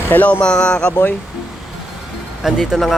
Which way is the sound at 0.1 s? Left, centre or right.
Centre.